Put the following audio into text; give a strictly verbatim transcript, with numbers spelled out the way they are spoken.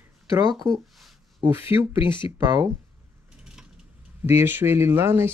Troco o fio principal, deixo ele lá na